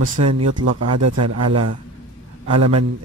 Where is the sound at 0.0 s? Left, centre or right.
Right.